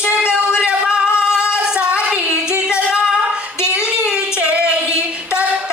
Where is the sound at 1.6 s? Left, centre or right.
Right.